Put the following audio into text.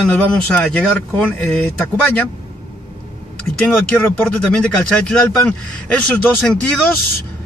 Nos vamos a llegar con Tacubaya. Y tengo aquí el reporte también de Calzada de Tlalpan. Esos dos sentidos.